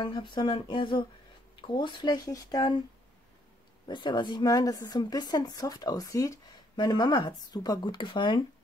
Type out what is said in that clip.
Habe, sondern eher so großflächig dann. Wisst ihr, was ich meine? Dass es so ein bisschen soft aussieht. Meine Mama hat es super gut gefallen.